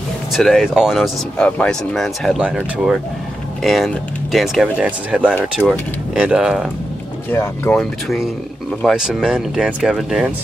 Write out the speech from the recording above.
Today, all I know is of Mice and Men's headliner tour and Dance Gavin Dance's headliner tour. And yeah, I'm going between Mice and Men and Dance Gavin Dance.